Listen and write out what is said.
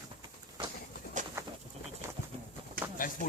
Nice ball.